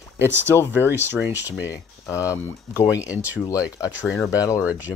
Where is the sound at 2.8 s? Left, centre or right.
Centre.